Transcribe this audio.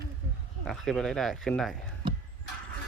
อ่ะขึ้นไปเลยได้ขึ้นได้